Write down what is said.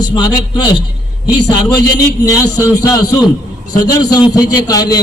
स्मारक ट्रस्ट ही सार्वजनिक न्यास संस्था असून सदर संस्थेचे कार्य.